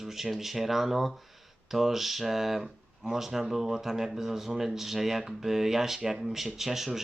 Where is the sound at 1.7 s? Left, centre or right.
Centre.